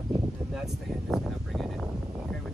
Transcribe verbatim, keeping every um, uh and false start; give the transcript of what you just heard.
And that's the hen that's gonna bring it in. Okay,